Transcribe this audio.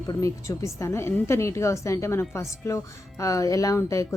ఇప్పుడు మీకు చూపిస్తాను ఎంత నీట్గా వస్తాయంటే మనం ఫస్ట్లో ఎలా ఉంటాయి.